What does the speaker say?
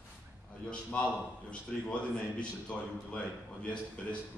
A još malo, još 3 godine i bit će to jubilej od 250.